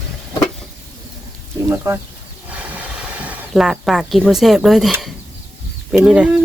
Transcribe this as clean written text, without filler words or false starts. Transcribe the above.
ชิมมาก่อน ลาดปากกินบ่แซ่บเลยเด้ เป็นนี่แหละ